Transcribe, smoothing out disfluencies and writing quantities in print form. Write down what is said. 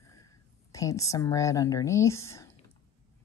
Paint some red underneath.